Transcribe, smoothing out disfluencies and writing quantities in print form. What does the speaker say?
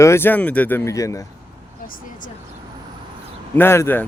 Döveceğim mi dedemi gene? Başlayacağım. Nereden?